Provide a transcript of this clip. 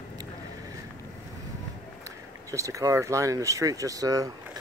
Just the cars lining the street just a